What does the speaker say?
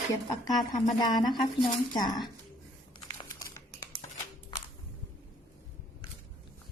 เขียนปากกาธรรมดานะคะพี่น้องจ๋า